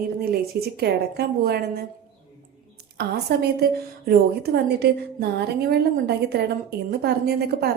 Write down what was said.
പറഞ്ഞിരുന്നില്ലേ ചേച്ചി കിടക്കാൻ പോവാണെന്ന്. ആ സമയത്ത് രോഹിത് വന്നിട്ട് നാരങ്ങ വെള്ളം ഉണ്ടാക്കി തരണം എന്ന് പറഞ്ഞു എന്നൊക്കെ.